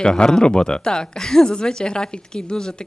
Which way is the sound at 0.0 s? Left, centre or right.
Centre.